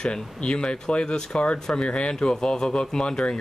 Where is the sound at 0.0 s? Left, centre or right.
Left.